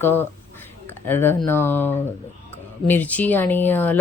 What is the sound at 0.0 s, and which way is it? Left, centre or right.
Speech, centre.